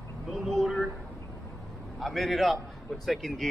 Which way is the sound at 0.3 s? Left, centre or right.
Centre.